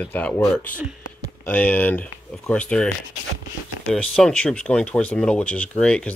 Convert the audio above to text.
That works. And of course there are some troops going towards the middle, which is great because